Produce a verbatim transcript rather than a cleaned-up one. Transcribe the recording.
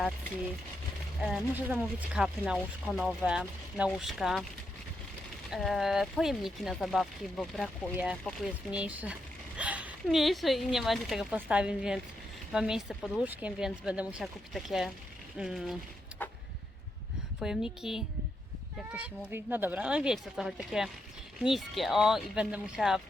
E, muszę zamówić kapy na łóżko nowe, na łóżka. E, pojemniki na zabawki, bo brakuje. Pokój jest mniejszy, mniejszy i nie ma gdzie tego postawić, więc mam miejsce pod łóżkiem, więc będę musiała kupić takie mm, pojemniki, jak to się mówi? No dobra, no wiecie, o co chodzi, takie niskie, o, i będę musiała.